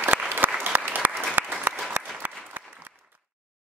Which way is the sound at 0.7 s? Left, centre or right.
Right.